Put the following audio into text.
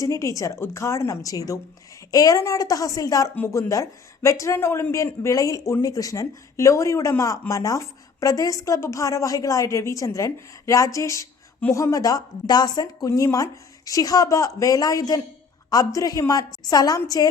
Rajani teacher ഉദ്ഘാടനം ചെയ്തു. Eranad tahsildar മുകുന്ദർ, veteran Olympian വിളയിൽ Unnikrishnan, lorry ഉടമ മനാഫ്, ബ്രദേഴ്സ് ക്ലബ്ബ് ഭാരവാഹികളായ രവിചന്ദ്രൻ, രാജേഷ്, മുഹമ്മദ, ദാസൻ, കുഞ്ഞിമാൻ, ഷിഹാബ, വേലായുധൻ, അബ്ദുറഹിമാൻ, സലാം.